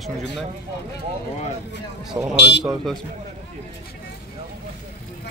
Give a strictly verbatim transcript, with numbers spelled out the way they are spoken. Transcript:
Shunday. Assalomu alaykum, sog'liqsizmi?